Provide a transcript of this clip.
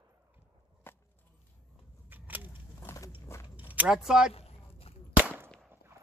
Rack side.